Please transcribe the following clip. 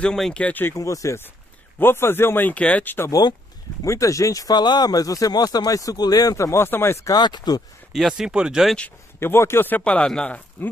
Fazer uma enquete aí com vocês. Vou fazer uma enquete, tá bom? Muita gente fala, ah, mas você mostra mais suculenta, mostra mais cacto e assim por diante. Eu vou aqui eu separar.